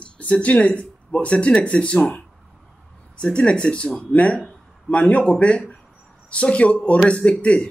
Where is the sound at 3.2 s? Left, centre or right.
Left.